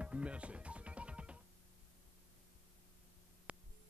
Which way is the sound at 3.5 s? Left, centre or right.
Right.